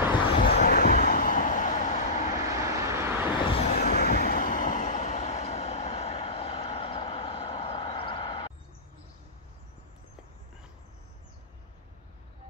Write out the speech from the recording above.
(no speech)